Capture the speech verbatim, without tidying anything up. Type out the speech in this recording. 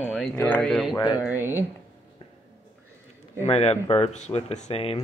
Oh, I'm sorry, Yeah, they're I'm wet. sorry. You might have burps with the same.